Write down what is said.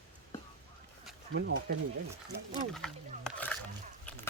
มันออกแต่นี่ได้นี่